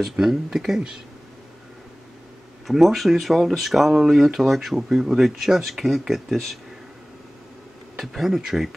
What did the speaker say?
Has been the case. For mostly it's all the scholarly, intellectual people. They just can't get this to penetrate.